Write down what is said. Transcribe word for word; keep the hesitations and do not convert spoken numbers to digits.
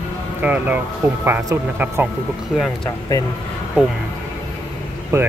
ก็เราปุ่มขวาสุดนะครับของทุกๆเครื่องจะเป็นปุ่ม เปิด